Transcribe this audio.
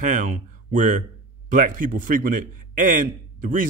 Town where black people frequented. And the reason